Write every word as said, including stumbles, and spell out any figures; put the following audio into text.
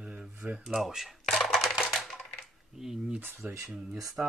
w Laosie. I nic tutaj się nie stało.